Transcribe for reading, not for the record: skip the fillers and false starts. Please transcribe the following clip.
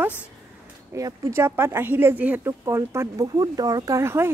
এয়া পূজা পাত আহিলে যিহেতু কলপাত বহুত দৰকাৰ হয়।